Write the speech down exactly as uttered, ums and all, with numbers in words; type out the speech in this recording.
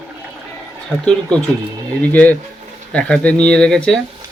ছাতুর কচুরি এদিকে এক হাতে নিয়ে রেখেছে।